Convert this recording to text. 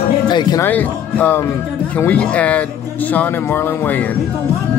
Hey, can we add Sean and Marlon Wayans?